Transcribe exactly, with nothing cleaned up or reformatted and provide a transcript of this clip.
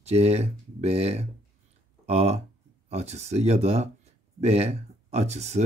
C B A açısı ya da B açısı.